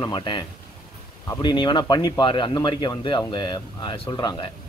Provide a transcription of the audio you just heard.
மாட்டேன், அப்படி நீ வேணால் பண்ணி பாரு, அந்த மாதிரிக்கே வந்து அவங்க சொல்கிறாங்க.